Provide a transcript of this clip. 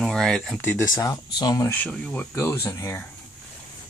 Where I had emptied this out, so I'm going to show you what goes in here.